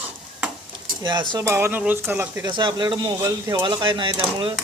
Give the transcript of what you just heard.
हे असं भावानं रोज करावं लागते. कसं आहे, आपल्याकडे मोबाईल ठेवायला काय नाही, त्यामुळं.